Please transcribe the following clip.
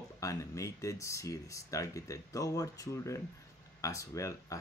Animated series targeted toward children as well as.